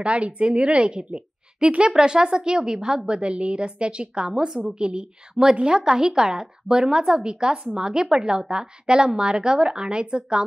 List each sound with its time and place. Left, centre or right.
0.0 s a woman's voice: right